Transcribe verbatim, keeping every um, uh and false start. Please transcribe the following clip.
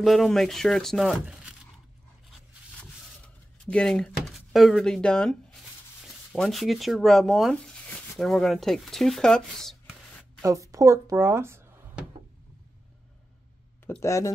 A little, make sure it's not getting overly done. Once you get your rub on, then we're gonna take two cups of pork broth, put that in.